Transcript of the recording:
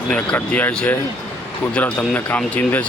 એક અધ્યાય છે. કુદરત અમને કામ ચીંધે છે.